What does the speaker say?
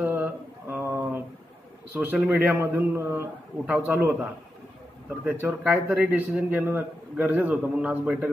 Social मीडियामधून उठाव चालू होता, तर त्याच्यावर काहीतरी डिसिजन घेणं गरजेचं होतं, म्हणून आज बैठक.